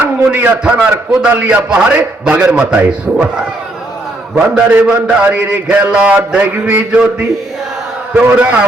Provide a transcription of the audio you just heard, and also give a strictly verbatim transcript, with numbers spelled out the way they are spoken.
রাঙ্গুনিয়া থানার কোদালিয়া পাহাড়ে বাঘের মাথায়। বান্দারে বান্দারির খেলা দেখবি যদি তোরা।